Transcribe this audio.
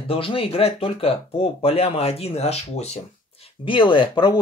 Должны играть только по полям А1 и H8. Белые проводят.